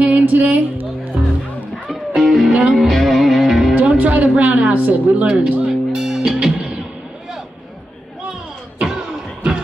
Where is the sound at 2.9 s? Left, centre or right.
Centre.